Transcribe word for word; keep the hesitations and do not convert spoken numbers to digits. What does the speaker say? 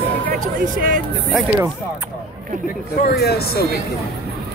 Congratulations. Thank you. Victoria Sawicki.